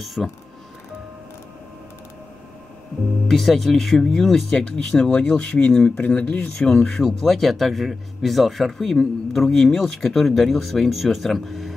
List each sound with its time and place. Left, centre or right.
0.0 s a man's voice: centre
3.3 s speech: centre
5.4 s speech: left
6.6 s a man's voice: centre